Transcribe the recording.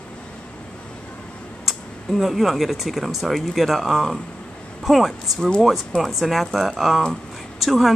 No, you don't get a ticket, I'm sorry. You get a points, rewards points. And after 200